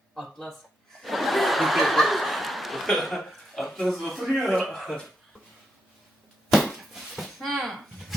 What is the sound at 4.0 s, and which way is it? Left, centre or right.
Speech, centre.